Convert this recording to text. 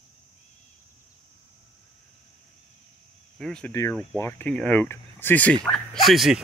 There's a deer walking out. Cece, Cece.